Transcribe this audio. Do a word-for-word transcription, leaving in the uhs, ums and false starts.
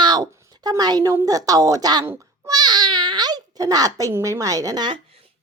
วทำไมนมเธอโตจัง ว้ายขนาดติ่งใหม่ๆนะนะ